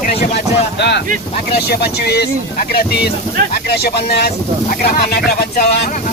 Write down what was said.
1105, 1125, 1130, 1150, 1150, 1155.